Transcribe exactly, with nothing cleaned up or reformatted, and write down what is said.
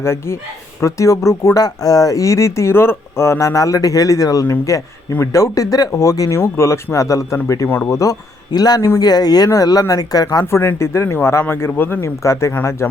ಹಾಗಾಗಿ ಪ್ರತಿಯೊಬ್ಬರು ಕೂಡ ಆ, ಈ ರೀತಿ ಇರೋರು, ನಾನು ಆಲ್ರೆಡಿ ಹೇಳಿದ್ದೀನಲ್ಲ ನಿಮಗೆ, ನಿಮಗೆ ಡೌಟ್ ಇದ್ದರೆ ಹೋಗಿ ನೀವು ಗೃಹಲಕ್ಷ್ಮಿ ಅದಾಲತನ್ನು ಭೇಟಿ ಮಾಡ್ಬೋದು. ಇಲ್ಲ, ನಿಮಗೆ ಏನು ಎಲ್ಲ ನನಗೆ ಕಾನ್ಫಿಡೆಂಟ್ ಇದ್ದರೆ ನೀವು ಆರಾಮಾಗಿರ್ಬೋದು, ನಿಮ್ಮ ಖಾತೆಗೆ ಹಣ ಜಮಾ.